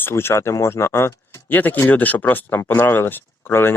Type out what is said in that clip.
Случати можна, а? Є такі люди, що просто там понравилось кроленя.